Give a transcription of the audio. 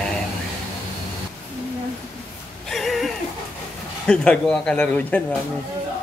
May bago kang kalaro dyan, mami.